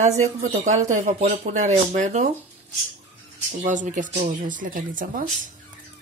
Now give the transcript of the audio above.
Έχουμε το γάλα το εβαπόρε που είναι αραιωμένο. Το βάζουμε και αυτό εδώ στη λεκανίτσα μας.